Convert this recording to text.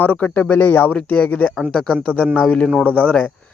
ಮಾರುಕಟ್ಟೆ ಬೆಲೆ ಯಾವ ರೀತಿಯಾಗಿದೆ ಅಂತಕ್ಕಂಥದ್ದನ್ನು ನಾವಿಲ್ಲಿ ನೋಡೋದಾದರೆ.